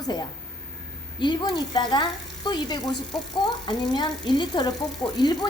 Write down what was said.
보세요. 1분 있다가 또 250 뽑고 아니면 1리터를 뽑고 1분.